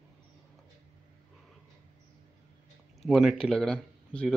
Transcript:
180 लग रहा है, 0।